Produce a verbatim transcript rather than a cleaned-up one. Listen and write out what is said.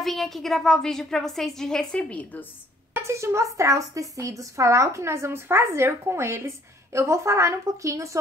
Vim aqui gravar o vídeo pra vocês de recebidos. Antes de mostrar os tecidos, falar o que nós vamos fazer com eles, eu vou falar um pouquinho sobre